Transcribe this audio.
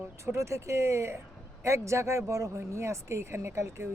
ছোট থেকে এক জায়গায় বড় হইনি, আজকে এখানে কালকে।